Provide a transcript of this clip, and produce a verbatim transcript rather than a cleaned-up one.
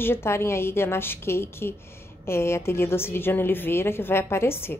Digitarem aí Ganache Cake, é, Ateliê Doce Lidiane Oliveira, que vai aparecer.